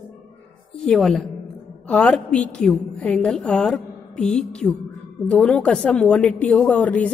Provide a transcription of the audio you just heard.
ये वाला RPQ, angle RPQ, दोनों का सम 180 होगा। और रीजन।